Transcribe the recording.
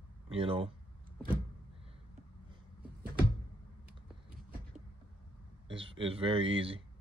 You know, it's very easy.